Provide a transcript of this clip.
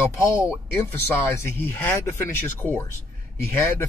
Paul emphasized that he had to finish his course. He had to